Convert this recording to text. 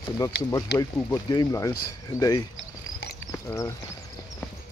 So not so much wade pool, but game lines, and they